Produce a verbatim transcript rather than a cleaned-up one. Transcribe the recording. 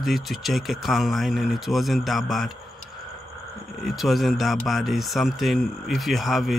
It to check a can line, and it wasn't that bad. It wasn't that bad. It's something, if you have it.